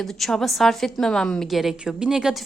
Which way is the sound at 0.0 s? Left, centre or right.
Centre.